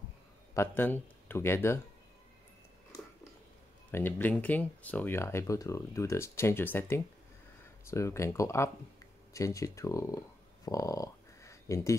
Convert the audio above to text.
Button together. When it's blinking, so you are able to do the change the setting. So you can go up, change it to for in this.